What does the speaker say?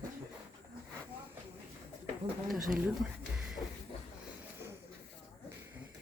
Тоже люди.